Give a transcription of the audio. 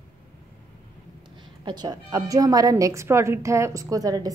अच्छा, अब जो हमारा नेक्स्ट प्रोडक्ट है उसको ज़रा।